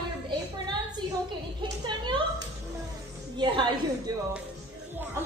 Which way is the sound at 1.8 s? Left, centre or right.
Centre.